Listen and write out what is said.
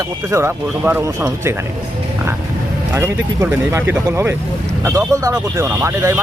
করতেছে ওরা, পৌরসভার অনুষ্ঠান হচ্ছে এখানে। হ্যাঁ। আগামীতে কি করবেন? এই মাঠ কি দখল হবে? না, দখল তো আমরা করতে দেবো না। মাঠে।